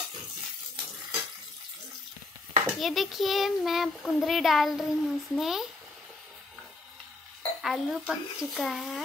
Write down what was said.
ये देखिए, मैं अब कुंदरी डाल रही हूँ इसमें। आलू पक चुका है।